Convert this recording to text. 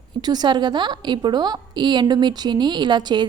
చూసారు కదా, ఇప్పుడు ఈ ఎండుమిర్చిని ఇలా